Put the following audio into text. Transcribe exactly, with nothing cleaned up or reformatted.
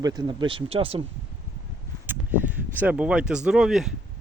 Робити найближчим часом. Все, бувайте здорові.